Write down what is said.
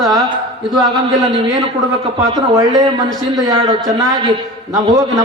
ಇದು ಆಗಂಗಿಲ್ಲ. ನೀವೇನು ಕೊಡ್ಬೇಕಪ್ಪ ಅಂದ್ರೆ ಒಳ್ಳೆ ಮನಸ್ಸಿಂದ ಎರಡು ಚೆನ್ನಾಗಿ ನಾವು ಹೋಗಿ.